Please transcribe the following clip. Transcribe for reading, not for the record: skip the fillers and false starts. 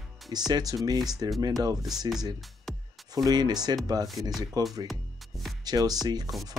is set to miss the remainder of the season following a setback in his recovery, Chelsea confirmed.